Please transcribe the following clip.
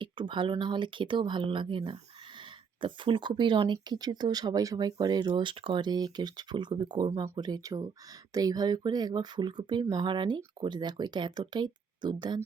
একটু ভালো না হলে খেতেও ভালো লাগে না। তা ফুলকপির অনেক কিছু তো সবাই সবাই করে, রোস্ট করে, কেউ ফুলকপি কোরমা করেছো। তো এইভাবে করে একবার ফুলকপির মহারানি করে দেখো, এটা এতটাই দুর্দান্ত।